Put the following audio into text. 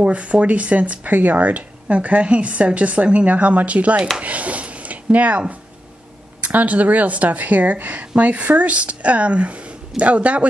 Or 40 cents per yard. Okay, so just let me know how much you'd like. Now, onto the real stuff here. My first, oh, that was